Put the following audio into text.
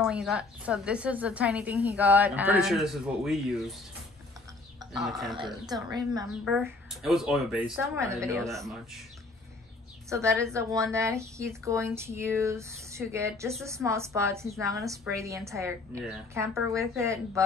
One you got. So this is the tiny thing he got. I'm pretty sure this is what we used in the camper. I don't remember. It was oil based. Somewhere in the videos. I know that much. So that is the one that he's going to use to get just the small spots. He's not going to spray the entire camper with it, but.